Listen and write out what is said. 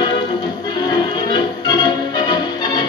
(no speech)